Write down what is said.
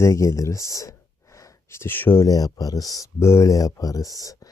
Geliriz. İşte şöyle yaparız, böyle yaparız.